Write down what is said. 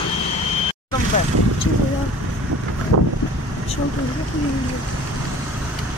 चलो यार, शॉर्ट हो गया पूरी वीडियो।